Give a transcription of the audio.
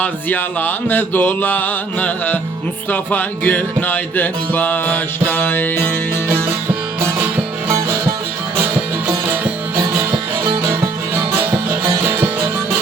Yalanı dolanı, Mustafa Günaydın baştay.